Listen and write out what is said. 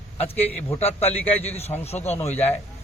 আজকে ভোটার তালিকায় যদি সংশোধন হয়ে যায়,